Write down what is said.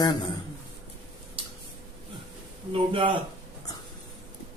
Lumea.